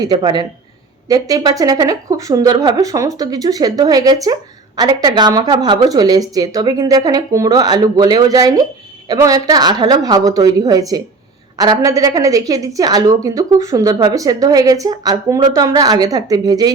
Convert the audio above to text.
দিতে পারেন। দেখতেই পাচ্ছেন এখানে খুব সুন্দরভাবে সমস্ত কিছু সেদ্ধ হয়ে গেছে আর একটা গা মাখা ভাবও চলে এসছে। তবে কিন্তু এখানে কুমড়ো আলু গলেও যায়নি এবং একটা আঠালো ভাবও তৈরি হয়েছে। আর আপনাদের এখানে দেখিয়ে দিচ্ছি আলুও কিন্তু খুব সুন্দরভাবে সেদ্ধ হয়ে গেছে। আর কুমড়ো তো আমরা আগে থাকতে ভেজেই।